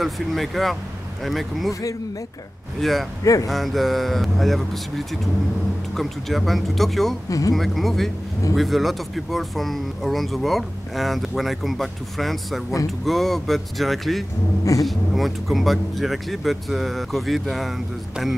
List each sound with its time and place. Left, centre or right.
0.0 s speech: centre
1.7 s speech: left
2.8 s speech: centre
7.2 s speech: left
7.5 s speech: centre